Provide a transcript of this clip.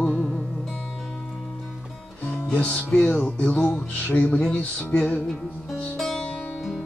Я спел, и лучше мне не спеть.